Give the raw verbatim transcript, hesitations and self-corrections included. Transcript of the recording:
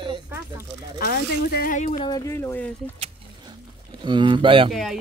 Avancen ustedes ahí, voy a ver yo y lo voy a decir. Mm, vaya.